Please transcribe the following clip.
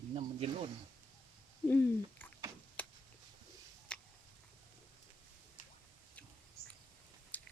น้ำมันจะล้น